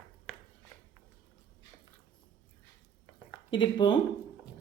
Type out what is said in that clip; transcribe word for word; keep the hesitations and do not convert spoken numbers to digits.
ഇതിപ്പോൾ.